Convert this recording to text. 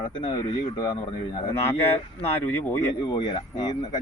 പഴത്തിന് രുചി കിട്ടുക എന്ന് പറഞ്ഞു കഴിഞ്ഞാൽ നാക്ക് രുചി പോയി. രുചി പോവുകയില്ല. ഈ.